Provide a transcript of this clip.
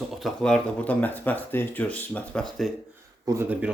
Otaqlar da burada mətbəxdir, görürsüz mətbəxdir. Burada da bir.